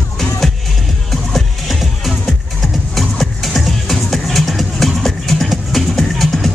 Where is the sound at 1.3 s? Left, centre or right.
Centre.